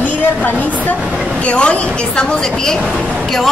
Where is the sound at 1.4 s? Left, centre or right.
Centre.